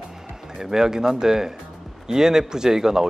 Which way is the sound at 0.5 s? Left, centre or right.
Centre.